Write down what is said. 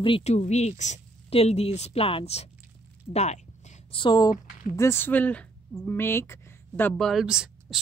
Every 2 weeks till these plants die. So this will make the bulbs.